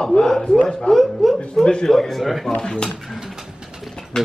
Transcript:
Not bad, it's a nice bathroom. It's literally like any bathroom.